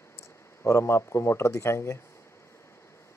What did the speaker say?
और हम आपको मोटर दिखाएंगे।